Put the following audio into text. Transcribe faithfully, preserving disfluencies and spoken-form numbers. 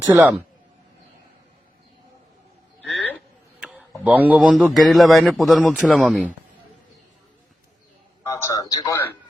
ছিলাম। জি। বঙ্গবন্ধু গেরিলা বাহিনীর প্রধান বলছিলাম আমি। আচ্ছা, জি বলেন।